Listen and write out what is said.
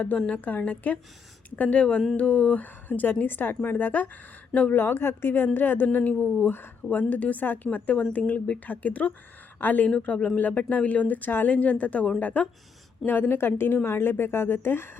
ಅನ್ನೋ ಕಾರಣಕ್ಕೆ. ಯಾಕಂದರೆ ಒಂದು ಜರ್ನಿ ಸ್ಟಾರ್ಟ್ ಮಾಡಿದಾಗ ನಾವು ವ್ಲಾಗ್ ಹಾಕ್ತೀವಿ ಅಂದರೆ ಅದನ್ನು ನೀವು ಒಂದು ದಿವಸ ಹಾಕಿ ಮತ್ತೆ ಒಂದು ತಿಂಗ್ಳಿಗೆ ಬಿಟ್ಟು ಹಾಕಿದ್ರು ಅಲ್ಲೇನೂ ಪ್ರಾಬ್ಲಮ್ ಇಲ್ಲ. ಬಟ್ ನಾವಿಲ್ಲಿ ಒಂದು ಚಾಲೆಂಜ್ ಅಂತ ತೊಗೊಂಡಾಗ ನಾವು ಅದನ್ನು ಕಂಟಿನ್ಯೂ ಮಾಡಲೇಬೇಕಾಗತ್ತೆ.